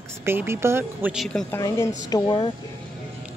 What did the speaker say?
Baby book, which you can find in store.